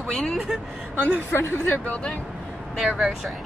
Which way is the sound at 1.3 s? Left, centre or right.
Left.